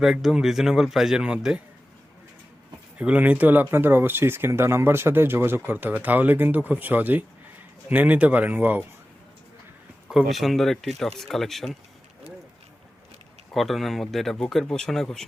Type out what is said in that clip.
একদম রিজনেবল প্রাইজের মধ্যে। এগুলো নিতে হলে আপনাদের অবশ্যই স্ক্রিনে দেওয়া নাম্বার সাথে যোগাযোগ করতে হবে, তাহলে কিন্তু খুব সহজেই নিয়ে নিতে পারেন। ওয়াও, খুবই সুন্দর একটি টপস কালেকশন কটনের মধ্যে। এটা বুকের পোষণে খুব।